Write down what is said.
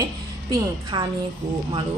ပြီးရင်ခါးမျဉ်းကိုမလို့။